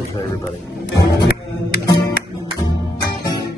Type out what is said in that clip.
Everybody.